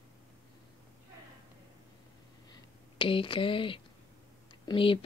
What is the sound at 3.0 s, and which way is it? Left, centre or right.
Speech, left.